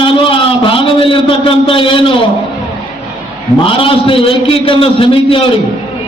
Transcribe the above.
ನಾನು ಆ ಭಾಗದಲ್ಲಿರ್ತಕ್ಕಂಥ ಏನು ಮಹಾರಾಷ್ಟ್ರ ಏಕೀಕರಣ ಸಮಿತಿ ಅವರಿಗೆ.